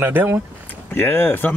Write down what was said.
Now that one? Yeah, something.